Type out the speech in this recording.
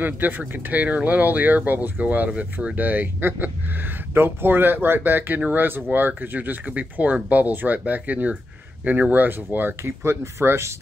In a different container and let all the air bubbles go out of it for a day. Don't pour that right back in your reservoir, because you're just going to be pouring bubbles right back in your reservoir. Keep putting fresh